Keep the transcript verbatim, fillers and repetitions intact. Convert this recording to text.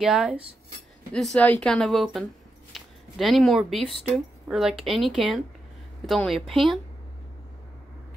Guys, this is how you kind of open Dinty Moore beef stew, or like any can, with only a pan.